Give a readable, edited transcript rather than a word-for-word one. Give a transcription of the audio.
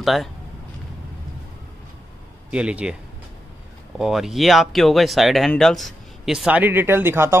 है। ये लीजिए, और ये आपके हो गए साइड हैंडल्स। ये सारी डिटेल दिखाता हूँ।